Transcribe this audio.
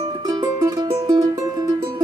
(no speech)